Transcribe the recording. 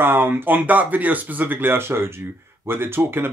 On that video specifically I showed you, where they're talking